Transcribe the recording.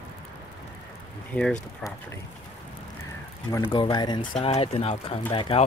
And here's the property. I'm going to go right inside, then I'll come back out.